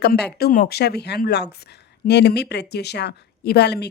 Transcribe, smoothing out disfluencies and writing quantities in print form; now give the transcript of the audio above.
Welcome back to Moksha Vihaan vlogs. నేను మీ ప్రత్యూష. ఇవాళ మీకు